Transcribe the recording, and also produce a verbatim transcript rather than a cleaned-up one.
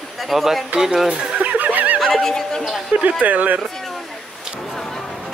Obat tidur. Ada di situ. Di teler.